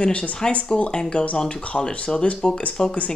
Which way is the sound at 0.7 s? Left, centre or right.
Left.